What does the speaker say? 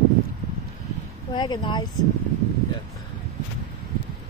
Very nice. Yeah.